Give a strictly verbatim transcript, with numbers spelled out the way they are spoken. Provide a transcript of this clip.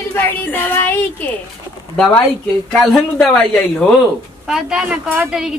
बड़ी दवाई के। दवाई के काल्हनु दवाई आइल हो। पता न कह तरी।